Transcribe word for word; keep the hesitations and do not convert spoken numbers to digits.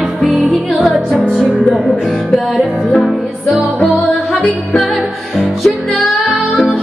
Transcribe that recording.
Feel, don't you know? Butterflies are all having fun, you know.